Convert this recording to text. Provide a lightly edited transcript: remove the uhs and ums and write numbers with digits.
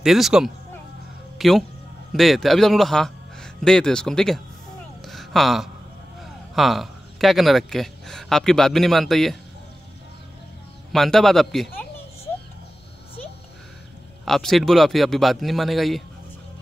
दे दे इसको हम, क्यों दे देते? अभी तो हम लोग हाँ दे देते इसको हम, ठीक है। हाँ हाँ, क्या करना रख के, आपकी बात भी नहीं मानता ये, मानता बात आपकी? आप सेठ बोलो, आप आपकी बात नहीं मानेगा ये।